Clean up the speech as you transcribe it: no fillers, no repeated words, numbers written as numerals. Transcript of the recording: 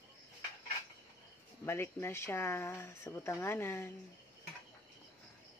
Balik na siya sa butanganan.